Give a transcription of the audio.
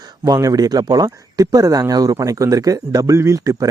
வாங்க வீடியோக்குள்ள போகலாம். டிப்பர் தாங்க ஒரு பணிக்கு வந்திருக்கு. Double wheel tipper.